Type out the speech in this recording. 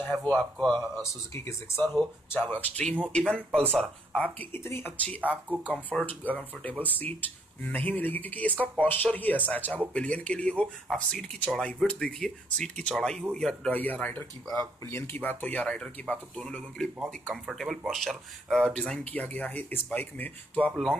चाहे वो आपका सुजुकी की जिक्सर हो, चाहे वो एक्सट्रीम हो, इवन पल्सर, आपकी इतनी अच्छी आपको कंफर्टेबल सीट नहीं मिलेगी, क्योंकि इसका पॉस्चर ही ऐसा है। चाहे वो पिलियन के लिए हो, आप सीट की चौड़ाई विड्थ देखिए, सीट की चौड़ाई हो या राइडर की पिलियन की बात हो या राइडर की बात हो, दोनों लोगों के लिए बहुत ही comfortable posture design किया गया है इस बाइक में। तो आप लॉन्ग